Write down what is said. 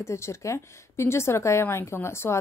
எடுத்து வச்சுருக்கேன். பிஞ்சு சுரக்காயாக வாங்கிக்கோங்க. ஸோ.